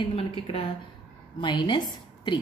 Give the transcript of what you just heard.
మనకి ఇక్కడ -3.